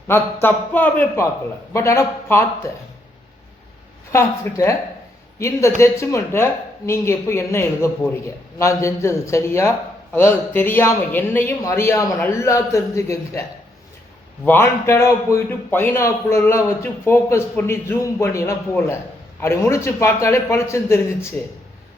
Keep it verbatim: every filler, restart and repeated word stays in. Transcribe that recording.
நான் தப்பாகவே பார்க்கல, பட் ஆனால் பார்த்தேன், பார்த்துட்டேன். இந்த ஜட்ஜ்மெண்ட்டை நீங்கள் இப்போ என்ன எழுத போகிறீங்க? நான் செஞ்சது சரியா? அதாவது தெரியாமல், என்னையும் அறியாமல், நல்லா தெரிஞ்சுக்கங்க, வாண்டடாக போயிட்டு பைனாக்குலர்லாம் வச்சு ஃபோக்கஸ் பண்ணி ஜூம் பண்ணியெல்லாம் போகல. அப்படி முடிச்சு பார்த்தாலே பளிச்சுன்னு தெரிஞ்சிச்சு.